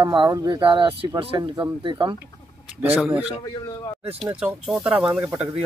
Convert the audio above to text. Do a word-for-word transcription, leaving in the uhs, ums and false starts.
माहौल बेकार है, अस्सी परसेंट कम से कम। इसने चौ, चौतरा बांध के पटक दिया।